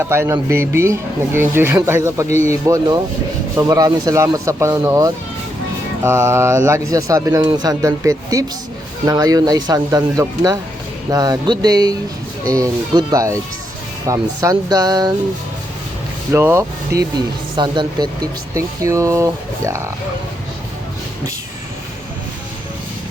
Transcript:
Tayo ng baby. Nag-enjoy lang tayo sa pag-iibon, no? So maraming salamat sa panonood. Lagi sinasabi ng Sandan Pet Tips na ngayon ay Sandan Loft na, na good day and good vibes from Sandan Loft TV, Sandan Pet Tips. Thank you. Yeah.